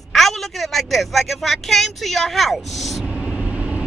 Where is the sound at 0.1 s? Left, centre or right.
Centre.